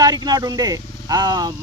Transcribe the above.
తారీఖు నాడు ఉండే.